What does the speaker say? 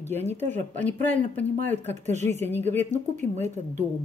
Они тоже, они правильно понимают как-то жизнь. Они говорят, ну купим мы этот дом.